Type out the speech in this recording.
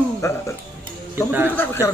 Kamu jadi takut sekarang.